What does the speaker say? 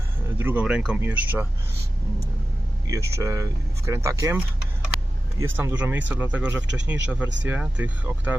Drugą ręką i jeszcze wkrętakiem. Jest tam dużo miejsca, dlatego że wcześniejsze wersje tych Octavii